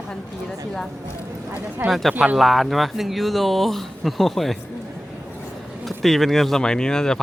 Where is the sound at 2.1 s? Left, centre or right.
Centre.